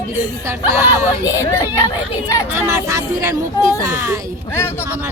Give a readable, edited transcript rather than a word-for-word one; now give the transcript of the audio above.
বিচার চাই, আমার সাব্বিরের মুক্তি চাই। আমার।